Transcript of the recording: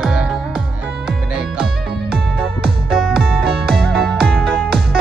Bên đây cộng.